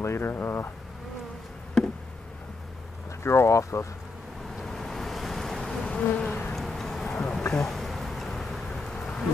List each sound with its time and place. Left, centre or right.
0.0 s speech: left
3.3 s speech: left
4.6 s bee: centre; by 6.5 s left
6.5 s a sound: centre
7.6 s bee: centre